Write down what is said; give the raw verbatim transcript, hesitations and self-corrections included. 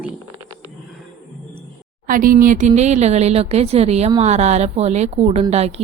അഡീനിയത്തിന്റെ ഇലകളിലൊക്കെ ചെറിയ മാറാല പോലെ കൂടുണ്ടാക്കി.